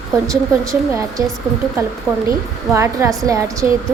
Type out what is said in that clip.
కొంచెం కొంచెం యాడ్ చేసుకుంటూ కలుపుకోండి. వాటర్ అసలు యాడ్ చేయొద్దు.